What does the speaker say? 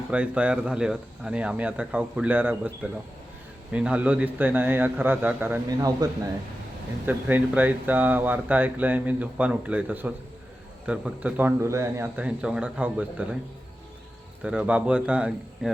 Fries तयार झाले आहेत आणि आम्ही आता खाऊ पुढल्या राग बसतलो. मी न्हाल्लो दिसतंय नाही या खराचा, कारण मी न्हावकत नाही. यांचं फ्रेंच फ्राईजचा वार्ता ऐकलंय, मी झोपान उठलोय तसंच. तर फक्त तोंड धुलंय आणि आता ह्यांच्या वांगडा खाऊक बसतलंय. तर बाबू आता.